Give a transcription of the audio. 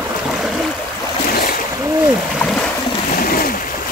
โอ้